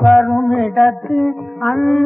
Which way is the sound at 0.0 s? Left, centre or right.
Centre.